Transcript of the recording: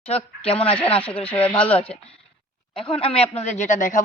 দর্শক কেমন আছেন? আশা করি সবাই ভালো আছেন। এখন আমি আপনাদের যেটা দেখাবো।